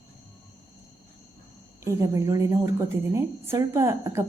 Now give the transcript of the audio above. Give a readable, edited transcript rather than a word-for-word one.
ಈಗ ಬೆಳ್ಳುಳ್ಳಿನ ಹುರ್ಕೋತಿದ್ದೀನಿ. ಸ್ವಲ್ಪ.